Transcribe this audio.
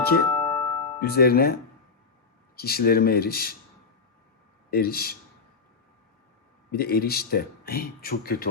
Ki üzerine kişilerime eriş. Eriş. Bir de erişte. Çok kötü.